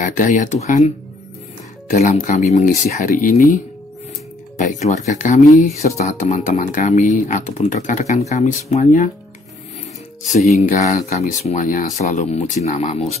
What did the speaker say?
Ada ya Tuhan, dalam kami mengisi hari ini, baik keluarga kami, serta teman-teman kami, ataupun rekan-rekan kami semuanya, sehingga kami semuanya selalu memuji namamu.